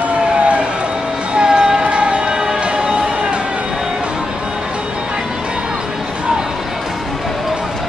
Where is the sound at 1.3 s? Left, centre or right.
Centre.